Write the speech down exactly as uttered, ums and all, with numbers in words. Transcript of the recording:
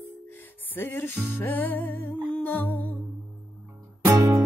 совершенно.